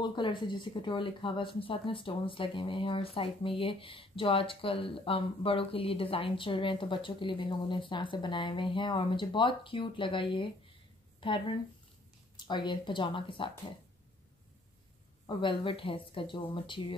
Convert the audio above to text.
Gold colour से जैसे कटोर लिखा हुआ है, उसमें साथ में स्टोन्स लगे हुए हैं और साइड में ये जो आजकल बड़ों के लिए डिज़ाइन चल रहे हैं तो बच्चों के लिए भी लोगों ने इस तरह से बनाए हुए हैं और मुझे बहुत क्यूट लगा ये पैटर्न। और ये पजामा के साथ है और वेलवेट है इसका जो मटेरियल।